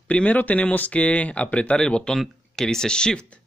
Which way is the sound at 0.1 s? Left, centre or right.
Left.